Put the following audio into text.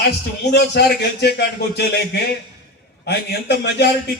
Last మూడోసారి గెలిచే కాడికి వచ్చేలేకే ఆయన ఎంత మెజారిటీ.